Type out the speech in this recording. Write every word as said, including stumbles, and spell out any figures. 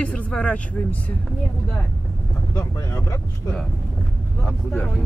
Здесь разворачиваемся. Нет. Куда? А куда мы поедем? Обратно, что ли? Да. А куда же?